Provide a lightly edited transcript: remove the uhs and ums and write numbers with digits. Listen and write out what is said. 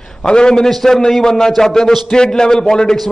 अगर वो मिनिस्टर नहीं बनना चाहते हैं तो state level politics.